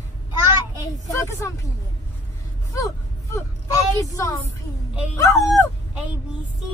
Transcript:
That is focus on P. Focus on P. A B C.